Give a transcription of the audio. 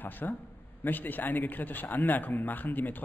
Fasse, möchte ich einige kritische Anmerkungen machen, die mir